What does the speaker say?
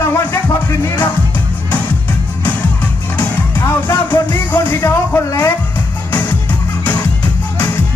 รางวัลแจ็คพอตคืนนี้ครับ เอาสามคนนี้คนที่จะออกคนแรก